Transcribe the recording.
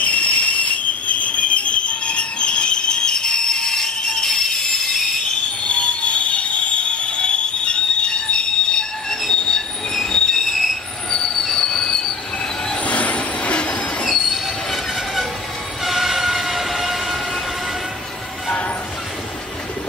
(no speech)